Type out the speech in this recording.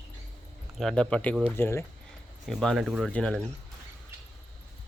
ఈ అడ్డపట్టి కూడా ఒరిజినలే, ఈ బానెట్ కూడా ఒరిజినల్ ఉంది.